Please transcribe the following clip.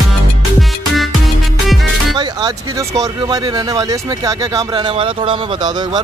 भाई आज की जो स्कॉर्पियो हमारी रहने वाली है इसमें क्या क्या काम रहने वाला है थोड़ा हमें बता दो एक बार।